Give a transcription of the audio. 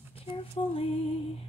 Carefully.